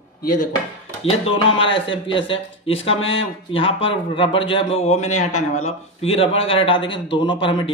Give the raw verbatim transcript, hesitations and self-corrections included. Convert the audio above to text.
ये देखो, ये दोनों हमारा S M P S है। इसका मैं यहाँ पर रबड़ जो है वो मैं नहीं हटाने वाला हूँ, क्योंकि रबड़ अगर हटा देंगे तो दोनों पर हमें।